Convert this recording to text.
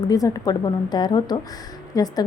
अगदी झटपट बनवून तयार होतो. जास्त.